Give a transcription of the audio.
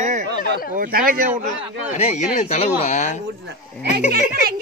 தங்கச்சி. அண்ணே, என்ன தலைவுரா?